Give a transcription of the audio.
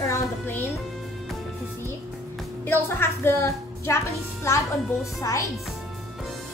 Around the plane, you see. It also has the Japanese flag on both sides.